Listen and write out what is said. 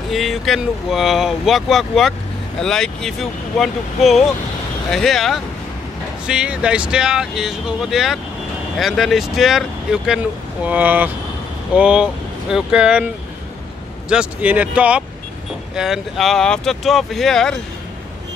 You can walk, walk, walk. Like if you want to go here, see the stair is over there, and then stair you can just in a top, and after top here.